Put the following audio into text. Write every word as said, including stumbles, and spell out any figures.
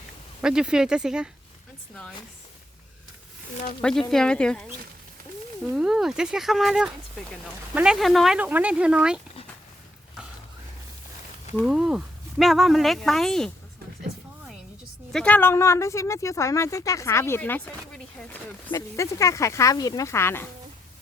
What you feel, Jessica? It's nice. What you feel, Matthew? อู้เจสสิก้าเข้ามาเร็ว It's big enough. มาเล่นเธอน้อยลูกมาเล่นเธอน้อยอู้แม่ว่ามันเล็กไป That's nice. It's fine. You just need เจสสิก้าลองนอนด้วยสิแมทธิวถอยมาเจสสิก้าขาบิดไหม It's only really here to แม่เจสสิก้าขาขาบิดไหมขาน่ะ